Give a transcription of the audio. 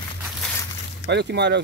Olha que maravilha.